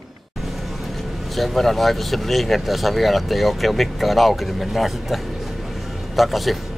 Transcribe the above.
Sen verran aikaisin liikenteessä vielä, että ei oikein mikään auki, niin mennään sitten takaisin.